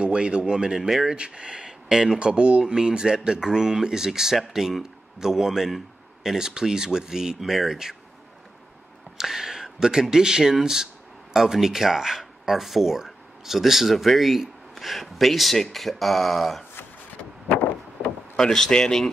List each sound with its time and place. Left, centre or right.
0.0 s speech: centre
1.1 s speech: centre
9.2 s speech: centre
18.3 s speech: centre